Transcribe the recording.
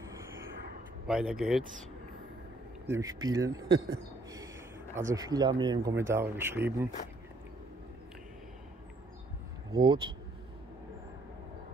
Weiter geht's mit dem Spielen. Also viele haben mir in den Kommentaren geschrieben, Rot.